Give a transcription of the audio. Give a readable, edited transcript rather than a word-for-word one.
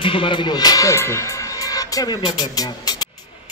Vídeo maravilhoso, certo? Nham, nham, nham, nham, nham.